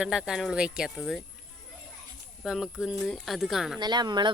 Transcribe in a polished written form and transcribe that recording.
ഉണ്ടാക്കാനുള്ളൂ വയ്ക്കാത്തത്. അപ്പം നമുക്കിന്ന് അത് കാണാം. ഇന്നലെ നമ്മളെ.